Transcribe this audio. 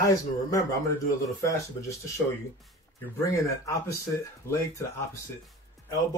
Heisman, remember, I'm going to do it a little faster, but just to show you, you're bringing that opposite leg to the opposite elbow.